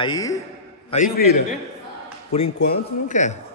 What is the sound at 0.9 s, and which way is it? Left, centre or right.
Speech, left.